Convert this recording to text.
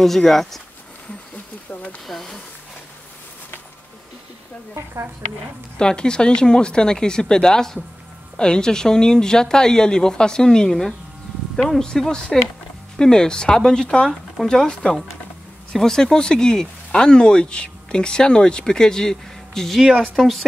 De gato. Então aqui só a gente mostrando aqui esse pedaço, a gente achou um ninho de jataí ali, vou falar assim um ninho, né? Então se você, primeiro, sabe onde tá, onde elas estão. Se você conseguir à noite, tem que ser à noite, porque de dia elas estão